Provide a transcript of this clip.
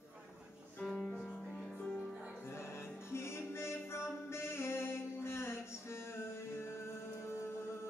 That keep me from being next to you.